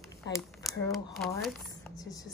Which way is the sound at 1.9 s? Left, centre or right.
Centre.